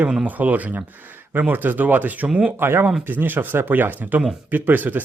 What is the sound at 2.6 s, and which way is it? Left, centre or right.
Speech, right.